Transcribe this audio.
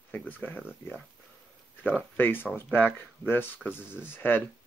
I think this guy has it, yeah. He's got a face on his back. This, because this is his head.